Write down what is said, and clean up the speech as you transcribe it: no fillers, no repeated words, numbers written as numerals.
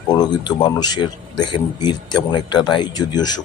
পরও কিন্তু মানুষের দেখেন ভিড় তেমন একটা নাই, যদিও।